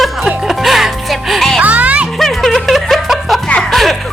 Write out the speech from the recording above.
31